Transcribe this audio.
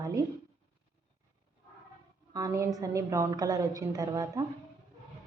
Onions అన్నీ brown colour వచ్చిన తర్వాత.